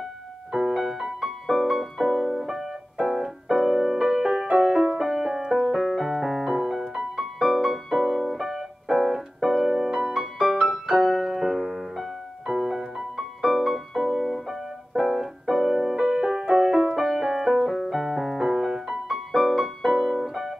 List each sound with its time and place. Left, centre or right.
0.5 s music: centre
2.0 s piano: centre
2.3 s keyboard: centre
3.1 s piano: centre
4.3 s music: right
4.9 s music: centre
8.4 s piano: centre
14.2 s piano: centre
15.0 s piano: centre
18.5 s music: centre